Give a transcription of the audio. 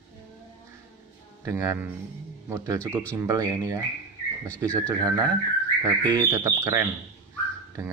Dengan model cukup simpel ya ini ya, meski sederhana tapi tetap keren.